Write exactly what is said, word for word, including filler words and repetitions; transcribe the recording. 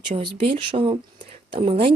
Чогось більшого, та маленька.